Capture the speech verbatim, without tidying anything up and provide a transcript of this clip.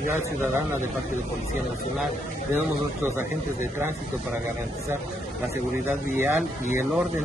Ciudadana de parte de Policía Nacional, tenemos nuestros agentes de tránsito para garantizar la seguridad vial y el orden.